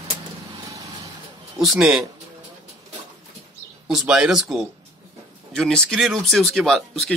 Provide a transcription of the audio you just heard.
उसने उस वायरस को जो निष्क्रिय रूप से उसके